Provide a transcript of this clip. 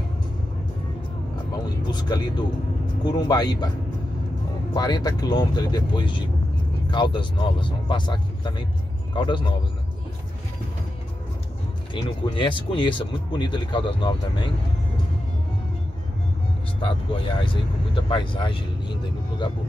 Tá bom? Em busca ali do Corumbaíba. 40 quilômetros ali depois de Caldas Novas. Vamos passar aqui também Caldas Novas, né? Quem não conhece, conheça. Muito bonito ali Caldas Novas também. Estado de Goiás aí, com muita paisagem linda e muito lugar bonito.